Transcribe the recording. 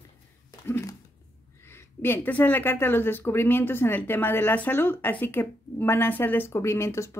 Bien, esta es la carta de los descubrimientos en el tema de la salud, así que van a ser descubrimientos.